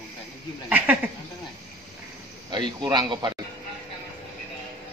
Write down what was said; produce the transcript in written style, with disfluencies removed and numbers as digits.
Iki kurang kok.